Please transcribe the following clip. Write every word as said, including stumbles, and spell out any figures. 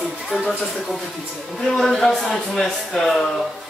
Pentru această competiție. În primul rând vreau să mulțumesc uh,